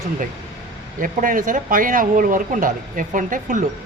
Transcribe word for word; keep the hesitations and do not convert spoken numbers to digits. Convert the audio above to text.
ఉంటాయి. ఎప్పుడైనా సరే పైన హోల్ వరకు ఉండాలి. ఎఫ్ అంటే ఫుల్.